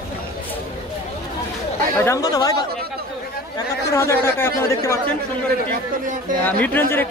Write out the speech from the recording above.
ভাই দাম কত ভাই? ৭১,০০০ টাকায় আপনারা দেখতে পাচ্ছেন সুন্দর একটি মিড রেঞ্জের।